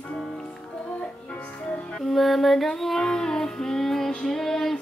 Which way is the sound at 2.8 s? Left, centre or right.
Centre.